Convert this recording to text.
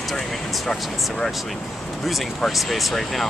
During the construction, so we're actually losing park space right now.